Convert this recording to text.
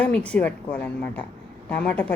Mixie పట్టుకోవాలన్నమాట. టమాటా.